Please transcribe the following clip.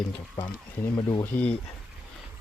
จากปั๊มทีนี้มาดูที่